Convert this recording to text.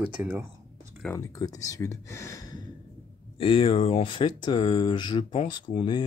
Côté nord, parce que là on est côté sud. Et en fait, je pense qu'on est